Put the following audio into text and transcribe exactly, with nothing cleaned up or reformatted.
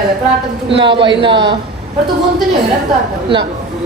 ना भाई ना। पर तू गुनते नहीं हो ना। ना।